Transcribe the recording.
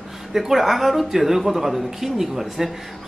で、これ上がるっていうのはどういうことかというと、筋肉がですね、